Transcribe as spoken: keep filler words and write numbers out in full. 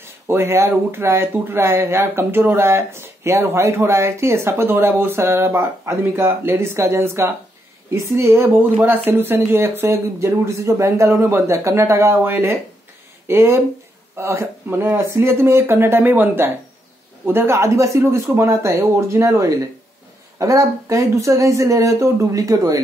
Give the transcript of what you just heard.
वो हेयर उठ रहा है, टूट रहा है, हेयर कमजोर हो रहा है, हेयर व्हाइट हो रहा है, ठीक है, सफेद हो रहा है बहुत सारा आदमी का, लेडीज का, जेंट्स का। इसलिए ये बहुत बड़ा सोल्यूशन है जो एक सौ एक जड़ी बूटी से जो बेंगालोर में बनता है, कर्नाटका ऑयल है ये, माने असलियत में ये कर्नाटक में ही बनता है, उधर का आदिवासी लोग इसको बनाता है, वो ओरिजिनल ऑयल है। अगर आप कहीं दूसरे कहीं से ले रहे हो तो डुप्लीकेट ऑयल।